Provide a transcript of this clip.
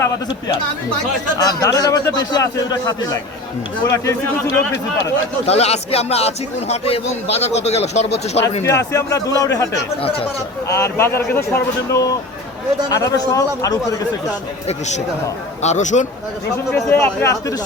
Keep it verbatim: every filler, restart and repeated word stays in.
আমাদের পেঁয়াজ আর ধানের আমাদের বেশি আছে, ওটা খাতেই লাগে, ওরা কিছু কিছু লোক বেশি পারে না। তাহলে আজকে আমরা আছি কোন হাটে এবং বাজার কত গেল সর্বোচ্চ সর্বনিম্ন? আজকে আছি আমরা ধুলাউড়ি হাটে। আচ্ছা আচ্ছা। আর বাজার গেছে সর্বনিম্ন আঠারোশো আর উপরে গেছে একুশশো। একুশশো। আর রসুন? রসুন গেছে আপনি আটত্রিশ।